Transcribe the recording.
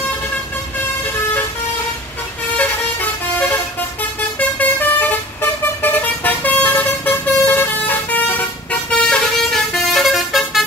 (no speech)